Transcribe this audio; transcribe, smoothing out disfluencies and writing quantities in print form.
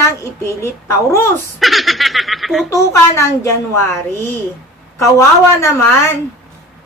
Nang ipilit, Taurus. Putukan ng January. Kawawa naman.